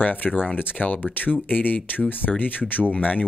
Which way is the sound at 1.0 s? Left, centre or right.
Left.